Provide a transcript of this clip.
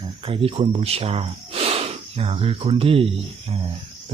ใครที่ควรบูชา คือคนที่